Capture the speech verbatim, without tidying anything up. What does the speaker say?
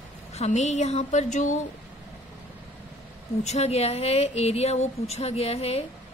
हमें यहाँ पर जो पूछा गया है एरिया, वो पूछा गया है।